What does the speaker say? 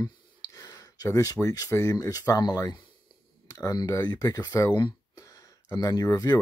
So this week's theme is family, and you pick a film and then you review